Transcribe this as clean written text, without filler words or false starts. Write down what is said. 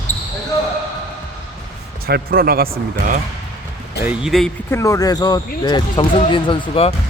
잘 풀어나갔습니다. 네, 2대2 pick and roll에서 네, 정승진 선수가.